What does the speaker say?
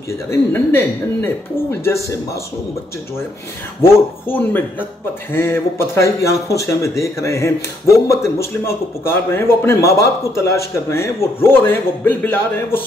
किया जा रहा है। नन्हे नन्हे फूल जैसे मासूम बच्चे जो है वो खून में लथपथ हैं, वो पथराई की आंखों से हमें देख रहे हैं, वो उम्मत मुस्लिमा को पुकार रहे हैं, वो अपने माँ बाप को तलाश कर रहे हैं, वो रो रहे हैं, वो बिलबिला रहे हैं, वो।